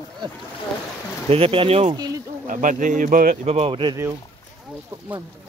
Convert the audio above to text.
Dire pa niyo. Abad di ibabaw, dire, dire, oh. Luto man.